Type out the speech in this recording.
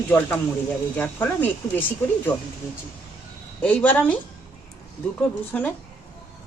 জলটা মরে যাবে, যার ফলে আমি একটু বেশি করেই জল দিয়েছি। এইবার আমি দুটো রসুনের।